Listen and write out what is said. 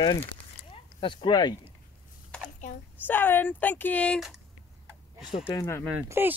That's great. Let's go. Saren, thank you. Stop doing that, man. Please.